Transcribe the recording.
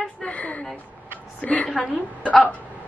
Next, next, next, next. Sweet Honey. Oh.